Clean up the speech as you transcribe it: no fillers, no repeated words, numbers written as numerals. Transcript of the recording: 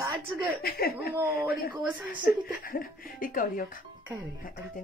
あ、すごい。もうお利口さんすぎて。一回降りようか。一回降りようか。はい、降りて。